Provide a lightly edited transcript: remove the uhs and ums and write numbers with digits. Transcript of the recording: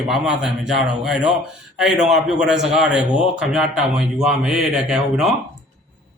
ဘာမှအသံမကြားတော့ဘူး။အဲ့တော့ အဲ့ဒီတော့က ပြောကြတဲ့စကားတွေကို ခင်ဗျားတာဝန်ယူရမယ်တဲ့။ ကဲ ဟုတ်ပြီနော်။